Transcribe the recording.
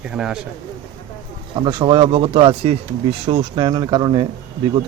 এখানে আসা? আমরা সবাই অবগত আছি, বিশ্ব উষ্ণায়নের কারণে বিগত